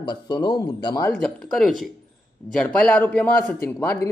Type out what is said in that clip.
200નો મુદ્દામાલ જપ્ત કર્યો છે. ઝડપાયેલા આરોપીઓમાં સચિનકુમાર દિલીપ.